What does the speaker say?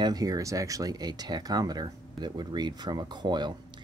I have here is actually a tachometer that would read from a coil.